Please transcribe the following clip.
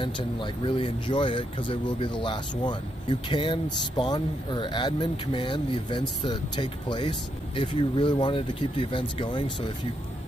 And like really enjoy it, because it will be the last one. You can spawn or admin command the events to take place if you really wanted to keep the events going. So if you